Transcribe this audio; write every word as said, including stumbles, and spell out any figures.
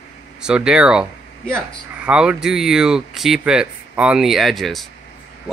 So Daryl. Yes. How do you keep it on the edges?